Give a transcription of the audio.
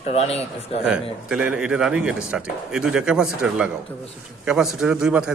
Running, একটা। হ্যাঁ, তাহলে এটা রানিং, এটা স্টার্টিং। এই দুইটা ক্যাপাসিটার লাগাও। ক্যাপাসিটারের দুই মাথায়।